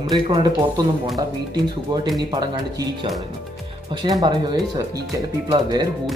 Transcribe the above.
ഒമിക്രോണായിട്ട് പുറത്തൊന്നും പോകണ്ട, വീട്ടിൽ സുഖമായിട്ട് ഇനി പടം കണ്ട് ചിരിച്ചായിരുന്നു. പക്ഷേ ഞാൻ പറയുക ഗൈസ്, ഈ ചില people are there who